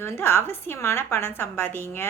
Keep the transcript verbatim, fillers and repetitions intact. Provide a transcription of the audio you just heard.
வந்து அவசியமான பணம் சம்பாதிங்க.